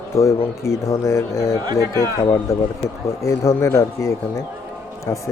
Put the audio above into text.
এবং কী ধরনের প্লেটে খাবার দাবার খেত, এই ধরনের আর কি এখানে আছে।